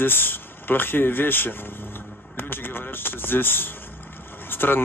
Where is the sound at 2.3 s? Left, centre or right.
Left.